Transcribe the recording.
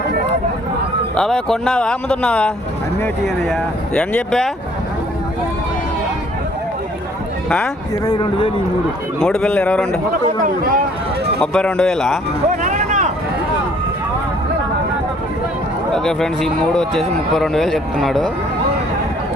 బాబాయ్, కొన్నావా అమ్ముతున్నావా? అమ్మేటి. ఏం చెప్పా? ఆ? 22,000 ఈ మూడు. మూడు పిల్లలు 22, 32,000. ఓకే ఫ్రెండ్స్, ఈ మూడు వచ్చేసి 32,000 చెప్తున్నాడు.